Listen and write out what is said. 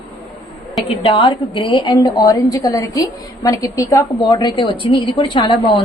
మనకి dark grey and orange colour కి మనకి పీకాక్ బార్డర్ అయితే వచ్చింది. ఇది కూడా చాలా బాగుంది.